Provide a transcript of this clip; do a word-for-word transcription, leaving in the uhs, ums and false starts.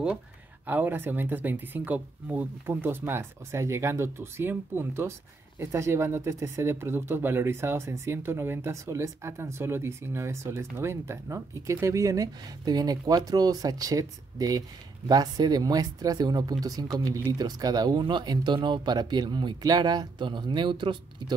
Ahora si aumentas veinticinco puntos más, o sea, llegando a tus cien puntos, estás llevándote este set de productos valorizados en ciento noventa soles a tan solo diecinueve soles noventa, ¿no? ¿Y qué te viene? Te viene cuatro sachets de base de muestras de uno punto cinco mililitros cada uno, en tono para piel muy clara, tonos neutros y tonos